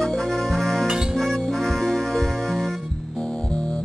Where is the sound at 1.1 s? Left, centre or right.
Centre.